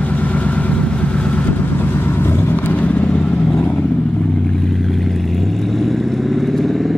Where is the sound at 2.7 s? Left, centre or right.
Left.